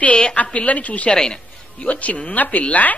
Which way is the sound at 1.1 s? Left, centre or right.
Left.